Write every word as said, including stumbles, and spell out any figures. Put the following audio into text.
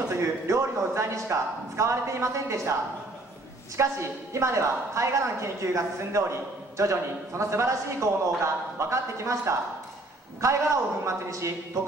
という料理の器にしか使われていませんでした。しかし今では貝殻の研究が進んでおり、徐々にその素晴らしい効能が分かってきました。貝殻を粉末にし、